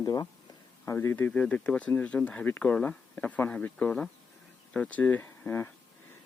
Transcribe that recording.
দেওয়া। আর এদিকে দেখতে দেখতে পাচ্ছেন যে এটা হাইব্রিড করলা, F1 hybrid করলা। এটা হচ্ছে।